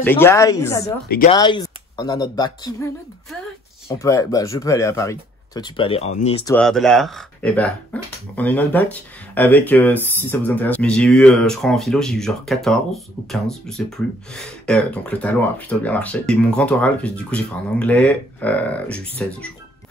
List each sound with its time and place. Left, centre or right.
0.0 s speech: centre
1.0 s speech: left
1.3 s speech: centre
4.0 s speech: centre
6.5 s speech: centre